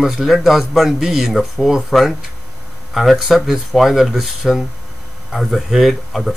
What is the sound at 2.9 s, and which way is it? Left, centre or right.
Speech, centre.